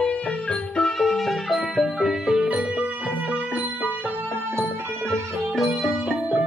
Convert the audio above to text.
(no speech)